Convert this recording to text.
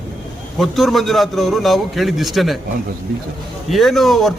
ಕೊತ್ತೂರು ಮಂಜುನಾಥ್ರವರು ನಾವು ಕೇಳಿದ್ದಿಷ್ಟೇನೆ, ಏನು.